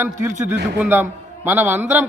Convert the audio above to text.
తీర్చిదిద్దుకుందాం. మనం అందరం.